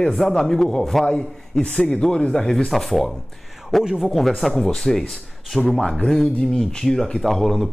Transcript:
Prezado amigo Rovai e seguidores da revista Fórum. Hoje eu vou conversar com vocês sobre uma grande mentira que está rolando.